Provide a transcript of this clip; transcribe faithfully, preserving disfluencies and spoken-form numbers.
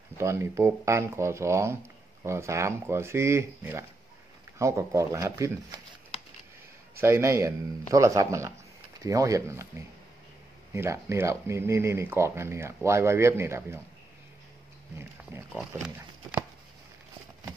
ตอนนี้ปุ๊บอ่านข้อสองข้อสามข้อสี่นี่ล่ะ เฮาก็กรอกรหัส PIN ใส่ในอันโทรศัพท์มันล่ะ ที่เฮาเฮ็ดนั่นล่ะนี่ นี่แหละนี่แหละนี่นี่นี่นี่กรอกนั่นนี่ล่ะ Y Y เว็บนี่แหละพี่น้อง นี่เนี่ยกรอกตัวนี้นะ